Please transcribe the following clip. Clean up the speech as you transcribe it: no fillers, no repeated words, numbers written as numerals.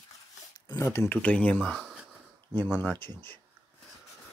Na tym tutaj nie ma nacięć.